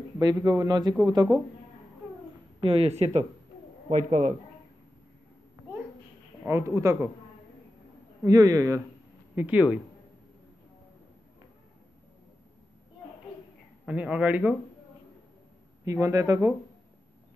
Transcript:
बेबीको नजिकको उताको यो सेतो white colour उताको यो यो यो यो के हो यो? अनि अगाडिको पिकभन्दा यताको।